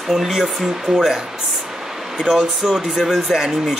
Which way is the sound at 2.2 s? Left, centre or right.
Right.